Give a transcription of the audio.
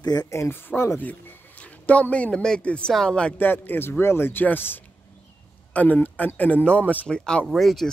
There in front of you. Don't mean to make this sound like that is really just an enormously outrageous.